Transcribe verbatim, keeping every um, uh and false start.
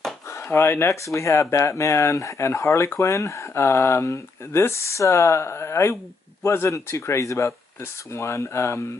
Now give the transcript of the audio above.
All right, next we have Batman and Harley Quinn. Um, this, uh, I wasn't too crazy about this one. Um,